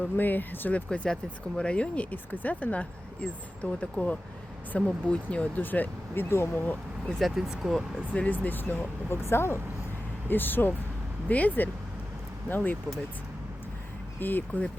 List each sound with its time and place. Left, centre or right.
0.0 s speech: left
0.9 s speech: centre
4.9 s speech: centre; by 6.7 s left
7.2 s speech: centre
8.1 s speech: left
9.0 s speech: left
10.2 s speech: left
14.2 s speech: left